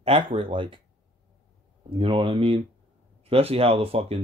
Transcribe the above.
accurate, like, you know what I mean? Especially how the fucking